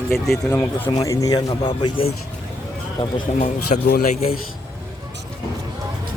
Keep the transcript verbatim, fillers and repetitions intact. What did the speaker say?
Guys, dito naman ko sa mga iniyaw na baboy, guys. Tapos naman ko sa gulay, guys.